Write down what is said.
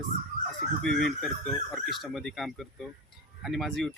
असे खूप इव्हेंट करतो, ऑर्केस्ट्रामध्ये काम करतो आणि माझं यूट्यूब.